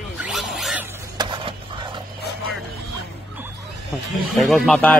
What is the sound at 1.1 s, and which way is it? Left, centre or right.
Printer, centre.